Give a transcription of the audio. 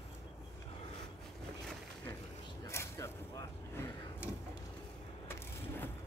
Step a lot.